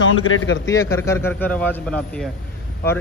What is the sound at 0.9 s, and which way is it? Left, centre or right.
A man's voice, centre.